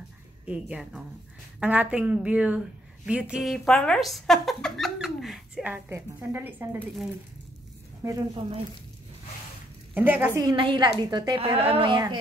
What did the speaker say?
Igan, oh. Ang ating beauty parlors. Si ate. Oh. Sandali, sandali, May. Meron pa, May. Hindi, kasi hinahila dito, te. Pero ano yan.